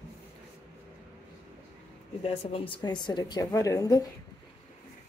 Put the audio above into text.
E dessa vamos conhecer aqui a varanda.